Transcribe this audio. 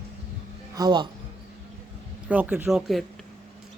হাওয়া, rocket rocket.